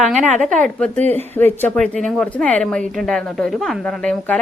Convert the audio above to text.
അങ്ങനെ അതൊക്കെ അടുപ്പത്ത് വെച്ചപ്പോഴത്തേനും കുറച്ച് നേരം വൈകിട്ടുണ്ടായിരുന്നു കേട്ടോ. ഒരു 12:45.